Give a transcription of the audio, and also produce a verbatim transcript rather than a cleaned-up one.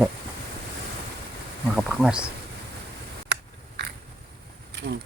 Mga kapakners.